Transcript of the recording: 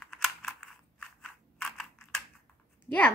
Yeah.